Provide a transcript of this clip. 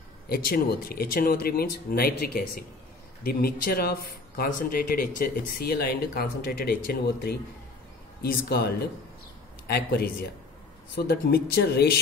HNO3. HNO3 means nitric acid. The mixture of concentrated HCl and concentrated HNO3 is called aqua regia. So that mixture ratio.